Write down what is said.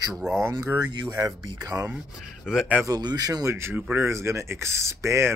Stronger you have become, the evolution with Jupiter is going to expand.